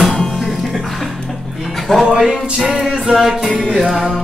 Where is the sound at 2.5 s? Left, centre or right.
Centre.